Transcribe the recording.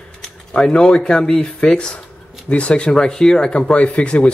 I know it can be fixed. This section right here, I can probably fix it with